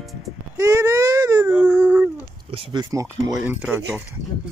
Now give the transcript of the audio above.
Asseblief maak 'n mooi intro, dokter.